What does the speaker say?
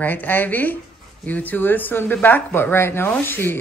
Right, Ivy? You two will soon be back, but right now she